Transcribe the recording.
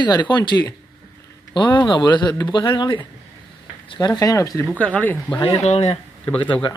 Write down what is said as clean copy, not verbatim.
Nggak dikunci. Oh, nggak boleh dibuka sekarang kali. Sekarang kayaknya nggak bisa dibuka kali, bahaya soalnya. Coba kita buka.